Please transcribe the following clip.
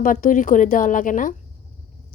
আবার তৈরি করে দেওয়া লাগে না।